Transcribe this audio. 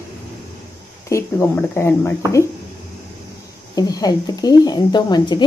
తీపి గుమ్మడికాయ అన్నమాట. ఇది హెల్త్కి ఎంతో మంచిది.